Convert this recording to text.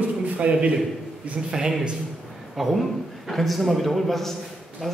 Und freier Wille, die sind verhängnisvoll. Warum? Können Sie es nochmal wiederholen? Was ist